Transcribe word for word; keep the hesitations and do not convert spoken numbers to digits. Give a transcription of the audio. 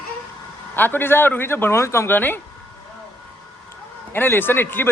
આખો દિવસ આ રૂહી તો ભણવાનું જ કામ કરે નહીં. એને લેસન એટલી.